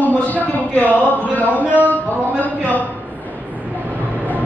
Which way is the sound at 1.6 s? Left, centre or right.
Right.